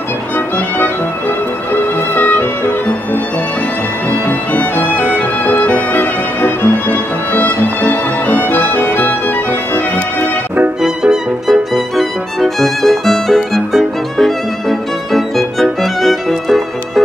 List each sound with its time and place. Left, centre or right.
2.1 s music: left
4.3 s music: left
10.8 s music: centre